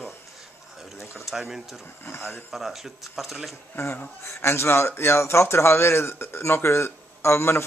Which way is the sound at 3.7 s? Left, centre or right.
Left.